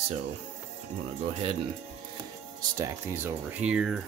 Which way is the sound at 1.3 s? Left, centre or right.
Right.